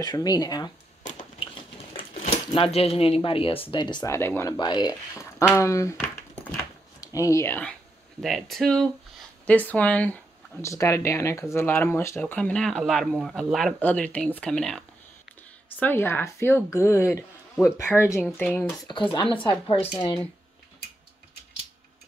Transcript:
For me now. Not judging anybody else if they decide they want to buy it. And yeah, that too. This one, I just got it down there because a lot of more stuff coming out. A lot of other things coming out. So yeah, I feel good with purging things because I'm the type of person.